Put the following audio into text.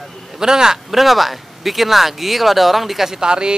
Bener nggak? Bener nggak Pak? Bikin lagi kalau ada orang dikasih tarif.